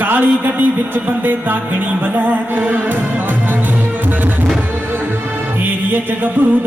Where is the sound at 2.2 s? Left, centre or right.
Right.